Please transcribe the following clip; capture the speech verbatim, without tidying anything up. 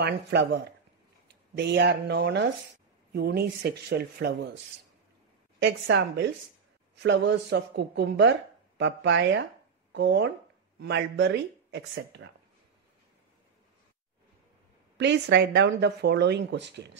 One flower. They are known as unisexual flowers. Examples: flowers of cucumber, papaya, corn, mulberry, et cetera. Please write down the following questions.